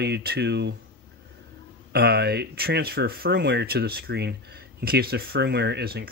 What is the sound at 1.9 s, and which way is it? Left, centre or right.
Speech, right.